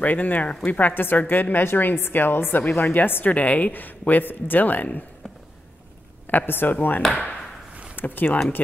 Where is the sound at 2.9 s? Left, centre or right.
Left.